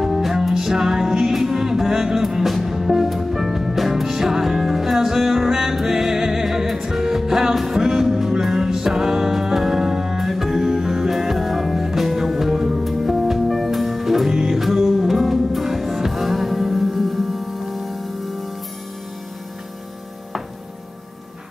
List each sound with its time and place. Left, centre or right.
0.0 s music: centre
3.9 s music: centre
10.2 s music: centre
12.8 s music: centre